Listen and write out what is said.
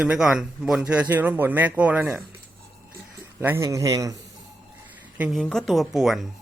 นไปก่อนบนเชื่อชื่อรถบนแม่โก้แล้วเนี่ย และเฮงเฮง เฮงเฮงก็ตัวป่วน